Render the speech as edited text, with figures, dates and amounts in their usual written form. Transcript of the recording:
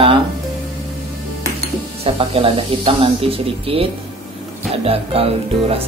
Saya pakai lada hitam nanti sedikit. Ada kaldu rasa.